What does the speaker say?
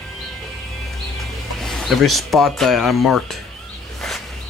Every spot that I marked.